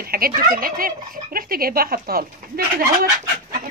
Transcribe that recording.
الحاجات دي كلها، ورحت جايباها حطها له ده كده اهوت.